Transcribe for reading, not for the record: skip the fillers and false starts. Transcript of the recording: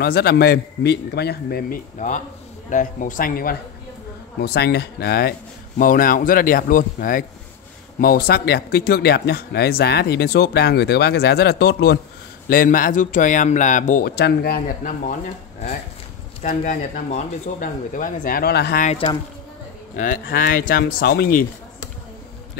Nó rất là mềm mịn các bác nhá, mềm mịn. Đó. Đây, màu xanh này các bác này. Màu xanh đây, đấy. Màu nào cũng rất là đẹp luôn. Đấy. Màu sắc đẹp, kích thước đẹp nhá. Đấy, giá thì bên shop đang gửi tới bác cái giá rất là tốt luôn. Lên mã giúp cho em là bộ chăn ga Nhật 5 món nhá. Đấy. Chăn ga Nhật 5 món bên shop đang gửi tới bác cái giá đó là 200. Đấy, 260.000.